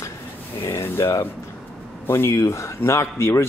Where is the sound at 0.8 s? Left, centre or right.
Left.